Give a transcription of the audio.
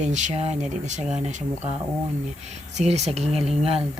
Siya, nya di na siya gana siya mukaon. Sige sa hingal-hingal.